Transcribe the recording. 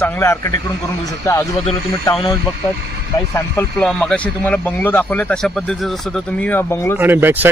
चांगल्या आर्किटेक्टकडून करून घेऊ शकता. आजूबाजूला तुम्ही टाउन हाऊस बघतात, काही सॅम्पल मगाशी तुम्हाला बंगलो दाखवले, तशा पद्धतीचं सुद्धा तुम्ही बंगलो आणि बॅक.